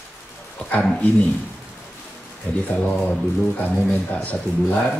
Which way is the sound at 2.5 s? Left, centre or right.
Centre.